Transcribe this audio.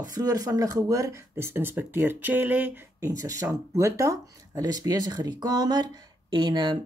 Vroeër van hulle gehoor, dis inspekteur Chele en Sergeant Botha. Hulle is besig in die kamer en